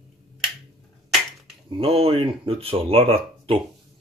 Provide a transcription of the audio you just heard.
Noin, nyt se on ladattu.